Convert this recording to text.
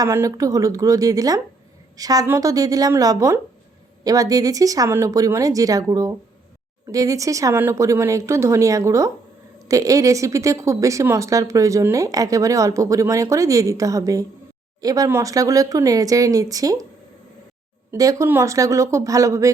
সামান্য একটু হলুদ গুঁড়ো দিয়ে দিলাম, স্বাদ মতো দিয়ে দিলাম লবণ। এবার দিয়ে দিচ্ছি সামান্য পরিমাণে জিরা গুঁড়ো, দিয়ে দিচ্ছি সামান্য পরিমাণে একটু ধনিয়া গুঁড়ো। তো এই রেসিপিতে খুব বেশি মশলার প্রয়োজন নেই, একেবারে অল্প পরিমাণে করে দিয়ে দিতে হবে। এবার মশলাগুলো একটু নেড়েচেড়ে নিচ্ছি। দেখুন মশলাগুলো খুব ভালোভাবে